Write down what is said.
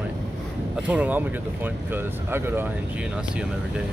I told him I'm gonna get the point because I go to IMG and I see him every day.